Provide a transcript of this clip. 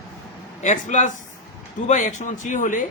X plus 2 by x সমান 3 হলে।